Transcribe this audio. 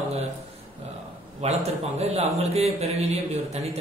அவங்க வளர்த்துருப்பாங்க, இல்லை அவங்களுக்கே பிறவிலேயே இப்படி ஒரு தனித்திறமை.